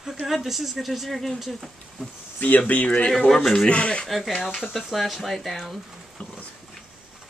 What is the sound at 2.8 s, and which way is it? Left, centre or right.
Speech, left.